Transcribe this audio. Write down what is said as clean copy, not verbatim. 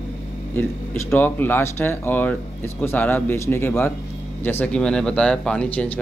ये stock last है और इसको सारा बेचने के बाद जैसा कि मैंने बताया पानी चेंज।